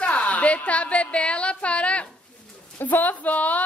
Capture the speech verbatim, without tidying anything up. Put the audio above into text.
De Tabebela para vovó.